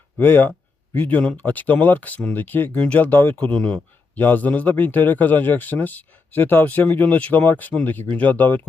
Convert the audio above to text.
Veya videonun açıklamalar kısmındaki güncel davet kodunu yazdığınızda 1000 TL kazanacaksınız. Size tavsiyem videonun açıklamalar kısmındaki güncel davet